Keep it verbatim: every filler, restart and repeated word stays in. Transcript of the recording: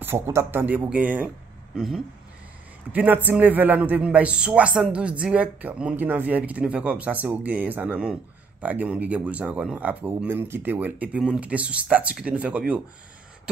Fòk ou tap tande pou genyen. Mm-hmm. Et puis dans team level là, nous te vin bay soixante-douze direct, moun ki nan V I P ki te nous fait kòb, ça c'est ou genyen ça nan moun. Pas gen moun ki gen boule ça encore non. Après ou même qui te wel et puis moun ki te sous statut ki te nous fait kòb yo.